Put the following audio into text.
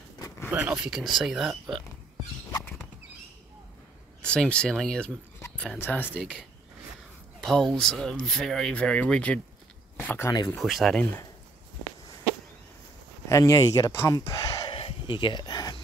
I don't know if you can see that, but seam sealing is fantastic. Poles are very, very rigid. I can't even push that in. And yeah, you get a pump, you get